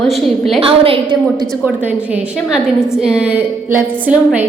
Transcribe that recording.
ഷേപ്പിൽ ആ ഒരു ഐറ്റം ഒട്ടിച്ച് കൊടുത്തതിന് ശേഷം അതിന് ലെഫ്റ്റിലും.